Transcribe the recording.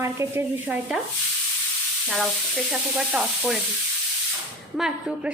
মার্কেটের বিষয়টা। দাঁড়াও, প্রেশার কুকারটা অফ করে দিই। মা, একটু।